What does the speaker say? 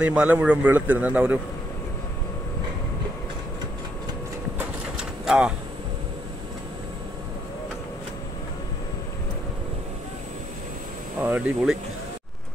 ഈ മല മുഴുവൻ വെളുത്തിരുന്ന ഒരു അടിപൊളി.